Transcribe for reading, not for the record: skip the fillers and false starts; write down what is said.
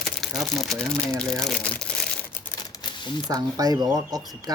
ครับมาเปิดข้างในกันเลยครับผม ผมสั่งไปบอกว่าก๊อก19